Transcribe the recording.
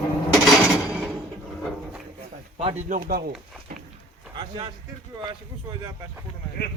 पाठीत नको टाकू. अशी अशी तिरकी अशी घुसवायची आता अशी पुढून.